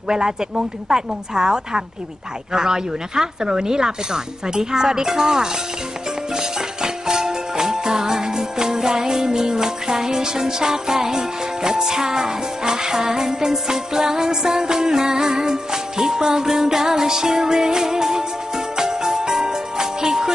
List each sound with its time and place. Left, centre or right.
0.1 s speech: right
6.3 s music: right